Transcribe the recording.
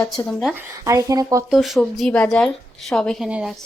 পাচ্ছ তোমরা। আর এখানে কত সবজি বাজার সব এখানে রাখছে।